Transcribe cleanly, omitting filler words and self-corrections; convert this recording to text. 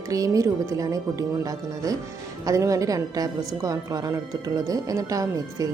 Creamy രൂപത്തിലാണ് ഈ pudding ഉണ്ടാക്കുന്നത്. അതിനുവേണ്ടി 2 ടേബിൾ സ്പൂൺ കോൺഫ്ലവറാണ് എടുത്തിട്ടുള്ളത്. എന്നിട്ട് ആ മിക്സിയിൽ